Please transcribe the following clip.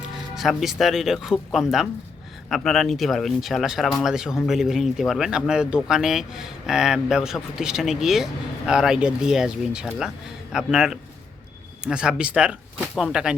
26 তার এটা খুব কম দাম, আপনারা নিতে পারবেন ইনশাআল্লাহ। সারা বাংলাদেশে হোম ডেলিভারি নিতে পারবেন। আপনাদের দোকানে, ব্যবসা প্রতিষ্ঠানে গিয়ে রাইডার দিয়ে আসবে ইনশাআল্লাহ। আপনার 26 তার খুব কম টাকায়।